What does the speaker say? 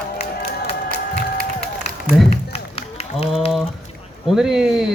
네. 오늘이.